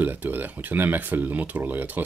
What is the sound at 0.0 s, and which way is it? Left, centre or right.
Speech, right.